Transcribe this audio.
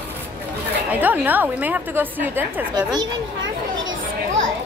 I don't know. We may have to go see your dentist, baby. It's even hard for me to squish.